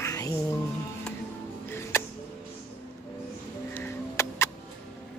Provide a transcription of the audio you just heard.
Ay.